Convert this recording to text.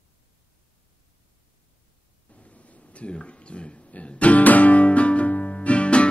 2, 3, and.